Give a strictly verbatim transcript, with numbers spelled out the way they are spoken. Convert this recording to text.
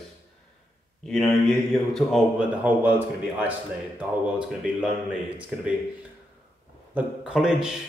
You know, you, you talk, oh, but the whole world's gonna be isolated. The whole world's gonna be lonely. It's gonna be... Look, college.